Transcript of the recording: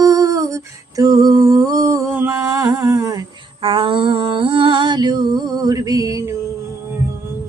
তোমার আলোর বেণু।